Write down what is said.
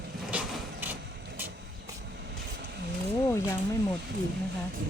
โอ้ยังไม่หมดอีกนะคะ